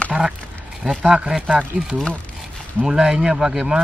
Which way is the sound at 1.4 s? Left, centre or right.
Right.